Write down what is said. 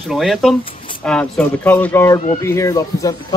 National anthem. So the color guard will be here. They'll present the